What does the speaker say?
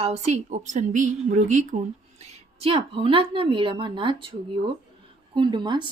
આવશે option B, મૃગી કુંડ, જ્યાં ભવનાથના મેળામાં નાથ જોગીઓ કુંડમાં.